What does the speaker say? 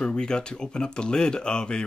Where we got to open up the lid of a